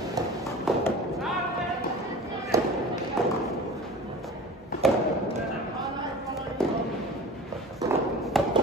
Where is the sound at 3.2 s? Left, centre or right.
Centre.